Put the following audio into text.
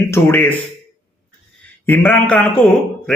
2 days. Imran ఖాన్కు.